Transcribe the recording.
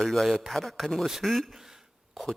위하여 타락한 것을.